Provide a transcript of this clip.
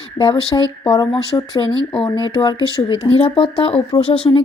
ব্যবসায়িক পরামর্শ, ট্রেনিং ও নেটওয়ার্কের সুবিধা। নিরাপত্তা ও প্রশাসনিক।